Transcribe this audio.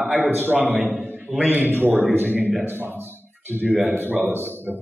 I would strongly lean toward using index funds to do that as well as the